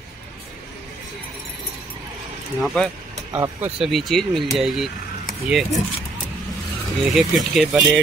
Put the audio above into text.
यहाँ पर आपको सभी चीज़ मिल जाएगी। ये देखिए किट के ब्लेड।